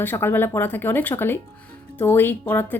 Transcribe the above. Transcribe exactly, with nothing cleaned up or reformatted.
সকালবেলা পড়া থাকে অনেক সকালেই, তো এই পড়ার থেকে।